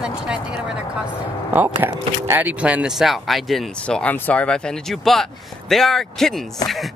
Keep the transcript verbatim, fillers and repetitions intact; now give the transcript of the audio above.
Then tonight they gotta wear their costume. Okay. Addie planned this out. I didn't, so I'm sorry if I offended you, but they are kittens.